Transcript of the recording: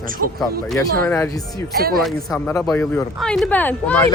Çok tatlı. Yaşam enerjisi yüksek olan insanlara bayılıyorum. Aynı ben.